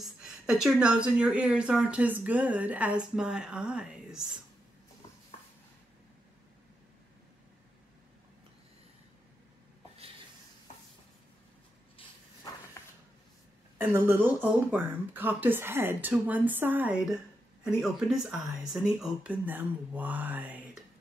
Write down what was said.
That your nose and your ears aren't as good as my eyes. And the little old worm cocked his head to one side, and he opened his eyes, and he opened them wide.